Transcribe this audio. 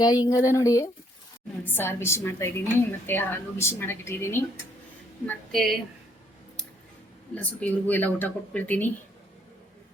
ಹಿಂಗದ ನೋಡಿ. ಸಾರು ಬಿಸಿ ಮಾಡ್ತಾ ಇದ್ದೀನಿ, ಮತ್ತು ಹಾಲು ಬಿಸಿ ಮಾಡಕ್ಕೆ ಇಟ್ಟಿದ್ದೀನಿ. ಮತ್ತು ಎಲ್ಲ ಸ್ವಲ್ಪ ಇವ್ರಿಗೂ ಎಲ್ಲ ಊಟ ಕೊಟ್ಬಿಡ್ತೀನಿ.